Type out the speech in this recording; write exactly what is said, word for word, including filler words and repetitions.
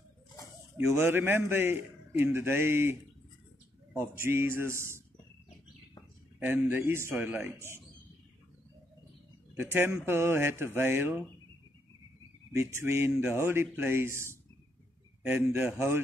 You will remember in the day of Jesus and the Israelites, the temple had a veil between the holy place and the holy.